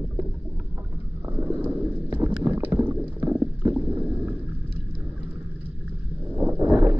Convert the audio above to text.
(no speech)